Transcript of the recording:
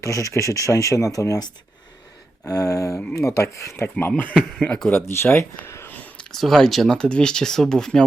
Troszeczkę się trzęsie, natomiast no tak, tak mam akurat dzisiaj. Słuchajcie, na te 200 subów miał